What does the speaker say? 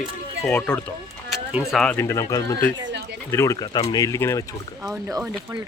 Photo എടുത്തോ, means ആ അതിന്റെ നമുക്ക് എന്നിട്ട് ഇതിൽ കൊടുക്കുക, തമ്മിൽ ഇങ്ങനെ വെച്ച് കൊടുക്കുക. അവന്റെ ഫോണിൽ.